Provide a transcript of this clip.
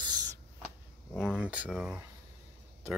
1, 2, 3.